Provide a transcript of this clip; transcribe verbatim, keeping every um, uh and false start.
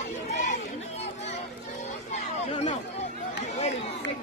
No, no. Wait a second.